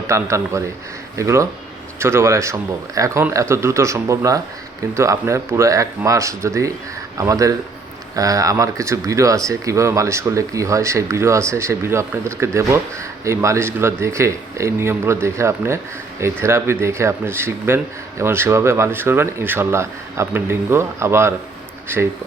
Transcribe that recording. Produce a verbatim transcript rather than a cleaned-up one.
টান টান করে। এগুলো ছোটোবেলায় সম্ভব, এখন এত দ্রুত সম্ভব না। কিন্তু আপনি পুরো এক মাস যদি আমাদের আমার কিছু ভিডিও আছে কীভাবে মালিশ করলে কি হয়, সেই ভিডিও আছে, সেই ভিডিও আপনাদেরকে দেব। এই মালিশগুলো দেখে, এই নিয়মগুলো দেখে আপনি এই থেরাপি দেখে আপনি শিখবেন এবং সেভাবে মালিশ করবেন, ইনশাল্লাহ আপনি লিঙ্গ আবার সেই।